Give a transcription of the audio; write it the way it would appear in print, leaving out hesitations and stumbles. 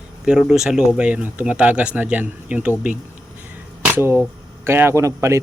Pero doon sa loob ay ano, tumatagas na dyan yung tubig. So kaya ako nagpalit.